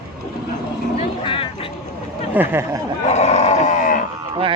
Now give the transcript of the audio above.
15 ว่า